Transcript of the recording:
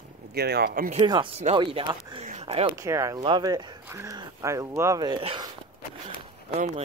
I'm getting all snowy now. I don't care. I love it. I love it. Oh my.